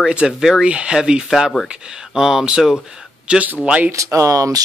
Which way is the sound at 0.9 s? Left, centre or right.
Centre.